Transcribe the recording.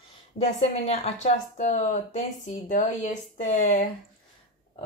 De asemenea, această tensidă este